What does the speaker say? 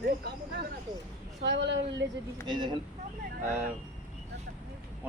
এই দেখেন।